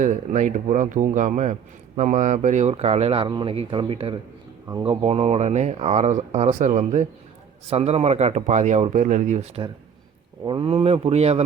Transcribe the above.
Night பூரா தூங்காமல் நம்ம பெரியவர் காலையில் அரண்மனைக்கு கிளம்பிட்டார். அங்கே போன உடனே அரசர் வந்து சந்தன மரக்காட்டு பாதி அவர் பேரில் எழுதி வச்சிட்டார். ஒன்றுமே புரியாத.